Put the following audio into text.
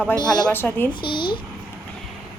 সবাই ভালোবাসা দিন।